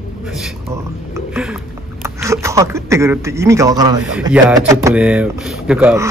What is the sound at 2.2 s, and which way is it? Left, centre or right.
A man's voice, centre.